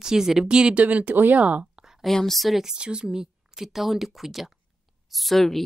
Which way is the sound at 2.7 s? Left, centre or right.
Right.